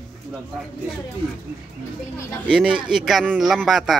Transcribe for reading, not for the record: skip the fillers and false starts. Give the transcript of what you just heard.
Ini ikan lembata.